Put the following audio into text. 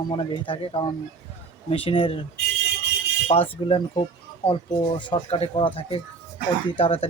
সম্ভাবনা বেশি থাকে, কারণ মেশিনের পার্টসগুলো খুব অল্প শর্টকাটে করা থাকে, অতি তাড়াতাড়ি।